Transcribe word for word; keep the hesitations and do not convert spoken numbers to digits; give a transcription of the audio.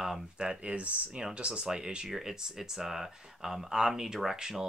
Um, that is, you know, just a slight issue. It's, it's uh, um, omnidirectional.